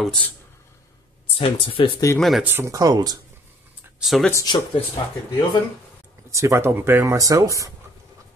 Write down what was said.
10 to 15 minutes from cold. So let's chuck this back in the oven. Let's see if I don't burn myself.